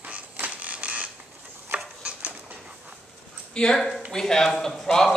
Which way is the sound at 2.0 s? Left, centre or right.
Right.